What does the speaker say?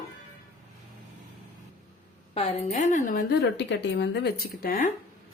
பாருங்க, நான் வந்து ரொட்டி கட்டையை வந்து வச்சுக்கிட்டேன்.